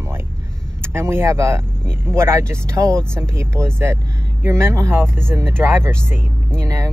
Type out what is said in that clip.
And we have what I just told some people is that your mental health is in the driver's seat, you know.